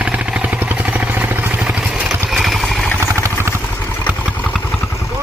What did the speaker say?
(no speech)